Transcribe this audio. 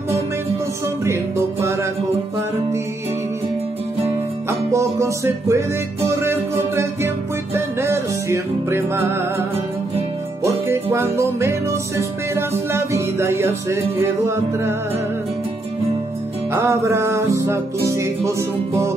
Momento sonriendo para compartir. Tampoco se puede correr contra el tiempo y tener siempre más, porque cuando menos esperas la vida ya se quedó atrás. Abraza a tus hijos un poco.